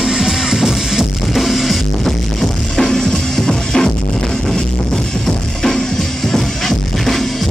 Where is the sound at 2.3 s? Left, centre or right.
Centre.